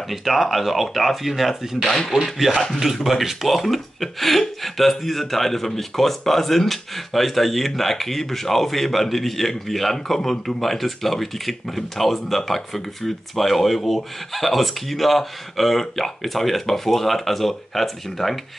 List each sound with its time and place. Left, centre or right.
0.1 s speech: centre
1.8 s speech: centre
2.2 s speech: centre